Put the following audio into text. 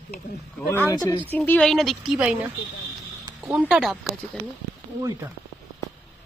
আমি তো কিছু চিনতেই পারি না, দেখতেই পাই না। কোনটা ডাব গাছ এখানে? ওইটা।